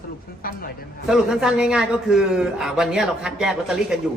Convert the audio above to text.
สรุปสั้นๆหน่อยได้ไหมครับ สรุปสั้นๆ ง่ายๆ ก็คือวันนี้เราคัดแยกลอตเตอรี่กันอยู่